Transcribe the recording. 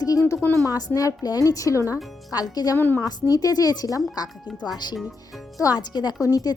আজকে কিন্তু কোনো মাছ নেওয়ার প্ল্যানই ছিল না। কালকে যেমন মাছ নিতে চেয়েছিলাম, কাকা কিন্তু আসেনি। তো আজকে দেখো নিতে।